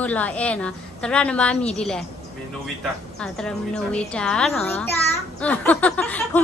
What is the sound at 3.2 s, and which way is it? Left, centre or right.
Speech, centre.